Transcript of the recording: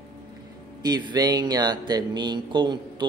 E venha até mim com